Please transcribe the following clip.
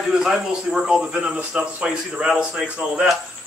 Do is I mostly work all the venomous stuff. That's why you see the rattlesnakes and all of that.